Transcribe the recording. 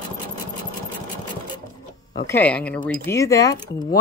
Okay, I'm going to review that one.